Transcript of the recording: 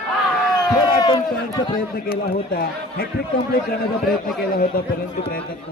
Third attempt करण्याचा प्रयत्न केला होता, hat trick complete करण्याचा प्रयत्न केला होता, परंतु प्रयत्नात.